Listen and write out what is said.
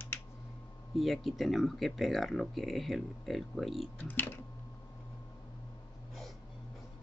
Y aquí tenemos que pegar lo que es el cuellito.